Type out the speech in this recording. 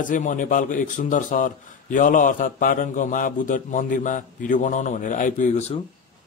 चाहिँ म नेपालको एक सुन्दर सहर यल अर्थात् पाटनको महाबुद्ध मन्दिरमा भिडियो बनाउन भनेर आइपुगेको छु।